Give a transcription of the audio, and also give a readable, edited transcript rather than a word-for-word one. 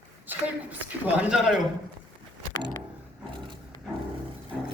차이코프스키도 아니잖아요.